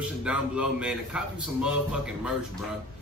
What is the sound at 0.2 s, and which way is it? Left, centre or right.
A man's voice, centre.